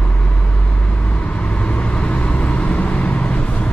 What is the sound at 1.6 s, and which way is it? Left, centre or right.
Vehicle, left.